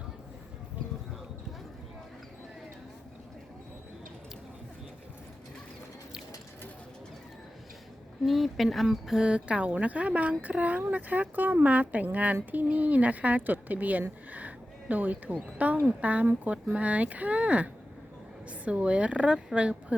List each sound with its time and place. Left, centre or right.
8.2 s speech: centre